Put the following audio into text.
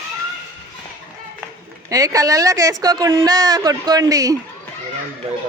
ఏ కళ్ళల్లోకి వేసుకోకుండా కొట్టుకోండి. బయట.